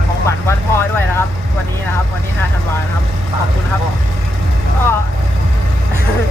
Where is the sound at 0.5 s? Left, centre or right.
Centre.